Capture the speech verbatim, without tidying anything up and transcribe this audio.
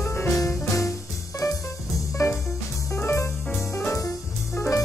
(no speech)